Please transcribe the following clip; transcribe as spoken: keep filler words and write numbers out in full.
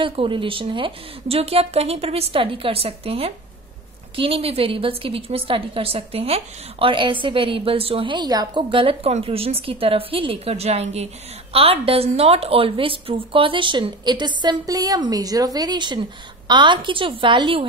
Correlation है जो कि आप कहीं पर भी स्टडी कर सकते हैं, किन्हीं भी वेरिएबल्स के बीच में स्टडी कर सकते हैं, और ऐसे वेरिएबल्स जो हैं ये आपको गलत कंक्लूजन्स की तरफ ही लेकर जाएंगे। R does not always prove causation, it is simply a measure of variation. R की जो वैल्यू।